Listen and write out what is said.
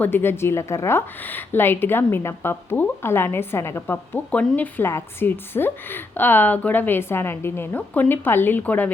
కొద్దిగా జీలకర్ర, లైట్గా మినపప్పు, అలానే శనగపప్పు, కొన్ని ఫ్లాక్స్ సీడ్స్ కూడా వేసానండి నేను. కొన్ని పల్లీలు కూడా.